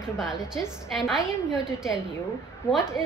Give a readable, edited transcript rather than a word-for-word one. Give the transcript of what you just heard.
Microbiologist, and I am here to tell you what is